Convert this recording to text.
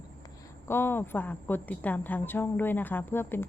ก็ฝากกดติดตามทางช่องด้วยนะคะ เพื่อเป็น